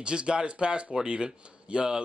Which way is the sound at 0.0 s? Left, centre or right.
Right.